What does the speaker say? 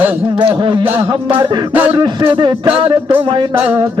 আমার মুর্শিদ চার তোমায় না।